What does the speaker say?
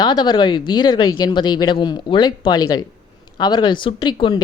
யாதவர்கள் வீரர்கள் என்பதை விடவும் உழைப்பாளிகள். அவர்கள் சுற்றி கொண்டே.